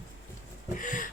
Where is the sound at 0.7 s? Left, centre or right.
Left.